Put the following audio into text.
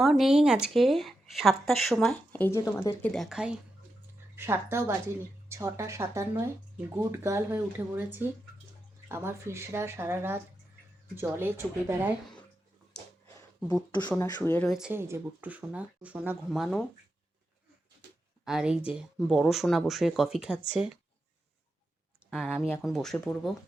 Morning. আজকে 7টার সময়, এই যে তোমাদেরকে দেখাই, 7টাও বাজেনি, 6টা 57-য় গুড গার্ল হয়ে উঠে পড়েছি। আমার ফিশরা সারা রাত জলে চুপে বেড়ায়। বুট্টু সোনা শুয়ে রয়েছে, এই যে বুট্টু সোনা, সোনা ঘুমানো। আর এই যে বড় সোনা বসে কফি খাচ্ছে, আর আমি এখন বসে পড়বো।